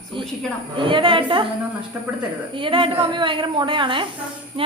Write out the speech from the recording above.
സൂക്ഷിക്കണം. ഈയിടെയായിട്ട് നഷ്ടപ്പെടുത്തരുത്. ഈയിടെയായിട്ട് മമ്മി ഭയങ്കര മുടയാണേ.